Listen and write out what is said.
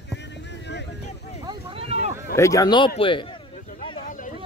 Ya no, pues.